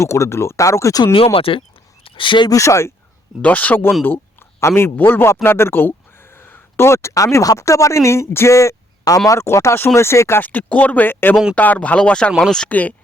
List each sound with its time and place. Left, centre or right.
0.0 s speech: left
1.5 s speech: left
2.5 s speech: left
3.4 s speech: centre
4.0 s a sound: left
4.6 s speech: left
10.4 s speech: centre